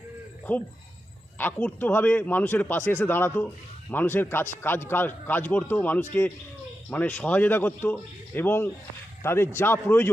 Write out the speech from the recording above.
খুব আকুর্তভাবে মানুষের পাশে এসে দাঁড়াতো, মানুষের কাজ কাজ কাজ কাজ করতো, মানুষকে মানে সহযোগিতা করতো এবং তাদের যা প্রয়োজন।